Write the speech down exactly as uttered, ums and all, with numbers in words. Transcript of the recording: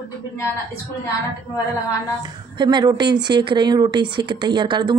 Tiffin जाना, school जाना, tiffin वगैरह लगाना। फिर मैं रोटी सेक रही हूँ, रोटी सेक के तैयार कर दूँगी।